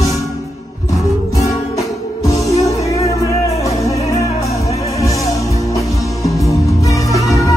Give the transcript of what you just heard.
You hear me?